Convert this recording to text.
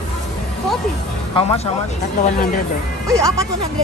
40. How much? How much? Tatlo 100 oh. Uy, apat 100.